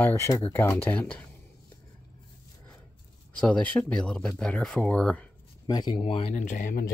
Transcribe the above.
Higher sugar content. So they should be a little bit better for making wine and jam and